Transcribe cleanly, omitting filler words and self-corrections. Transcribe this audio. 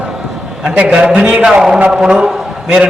అంటే గర్భిణీగా ఉన్నప్పుడు మీరు.